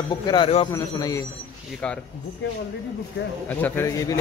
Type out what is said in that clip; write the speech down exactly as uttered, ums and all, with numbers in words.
Book करा रहे हो आप, मैंने सुना ये ये कार बुक है, ऑलरेडी बुक है। अच्छा फिर ये भी।